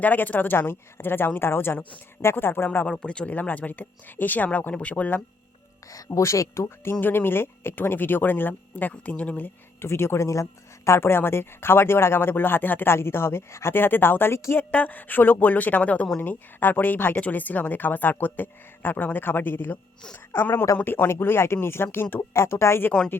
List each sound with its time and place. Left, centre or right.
0.0 s speech: left
2.9 s speech: centre
3.3 s speech: left
6.1 s speech: left
7.0 s speech: left
8.9 s speech: left
9.8 s speech: left
10.4 s speech: left
12.9 s speech: left
13.7 s speech: left
14.5 s speech: left